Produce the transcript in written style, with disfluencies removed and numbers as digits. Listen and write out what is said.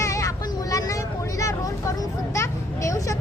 आहे. आपण मुलांना हे पोळीला रोल करून सुद्धा देऊ शकतो.